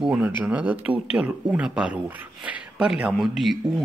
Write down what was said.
Buona giornata a tutti. Allora, una parure. Parliamo di